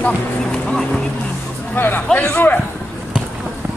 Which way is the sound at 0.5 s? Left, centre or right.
Centre.